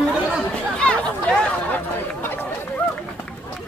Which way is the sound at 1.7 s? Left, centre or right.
Left.